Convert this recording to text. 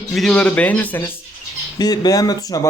Videoları beğenirseniz bir beğenme tuşuna